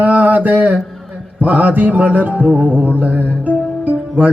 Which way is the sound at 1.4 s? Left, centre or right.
Right.